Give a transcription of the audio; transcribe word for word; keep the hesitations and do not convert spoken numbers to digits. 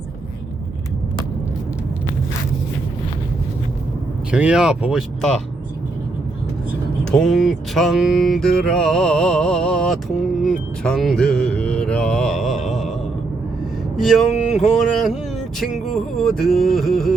경희야, 보고 싶다. 동창들아, 동창들아, 영원한 친구들아.